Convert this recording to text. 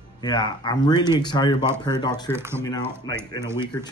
Yeah, I'm really excited about Paradox Rift coming out like in a week or two.